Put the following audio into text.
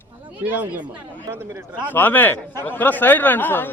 స్వామి, ఒక్కరో side రండి స్వామి.